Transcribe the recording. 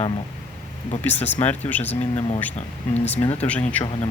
Бо після смерті вже змін не можна, змінити вже нічого не